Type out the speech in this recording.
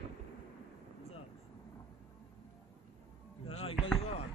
No, no, i quadri cavalli.